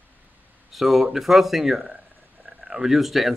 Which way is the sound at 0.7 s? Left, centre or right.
Centre.